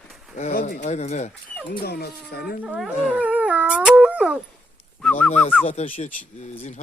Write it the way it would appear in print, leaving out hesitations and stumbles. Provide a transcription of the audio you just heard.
Tabii. Aynen he. Bunun da anası senin. Bunun da. Bunların anası zaten şey Zinhan.